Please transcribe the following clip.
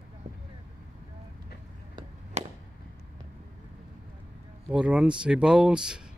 Ball runs, he bowls.